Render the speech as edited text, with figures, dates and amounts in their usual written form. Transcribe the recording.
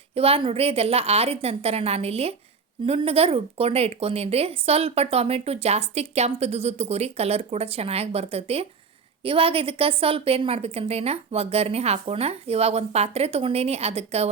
ಇವಾಗ ನೋಡ್ರಿ, ಇದೆಲ್ಲ ಆರಿದ ನಂತರ ನಾನಿಲ್ಲಿ ನುಣ್ಣಗೆ ರುಬ್ಕೊಂಡೆ ಇಟ್ಕೊಂಡೀನಿ ರೀ. ಸ್ವಲ್ಪ ಟೊಮೆಟೊ ಜಾಸ್ತಿ ಕೆಂಪಿದ್ದು ತಗೋರಿ, ಕಲರ್ ಕೂಡ ಚೆನ್ನಾಗಿ ಬರ್ತೈತಿ. ಇವಾಗ ಇದಕ್ಕೆ ಸ್ವಲ್ಪ ಏನು ಮಾಡ್ಬೇಕಂದ್ರೆ ಏನ ಒಗ್ಗರಣೆ ಹಾಕೋಣ. ಇವಾಗ ಒಂದು ಪಾತ್ರೆ ತೊಗೊಂಡೇನಿ, ಅದಕ್ಕೆ.